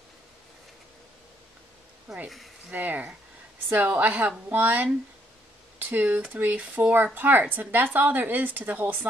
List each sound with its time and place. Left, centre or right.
2.2 s speech: centre
2.7 s a woman's voice: right